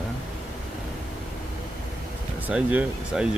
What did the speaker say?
사이즈.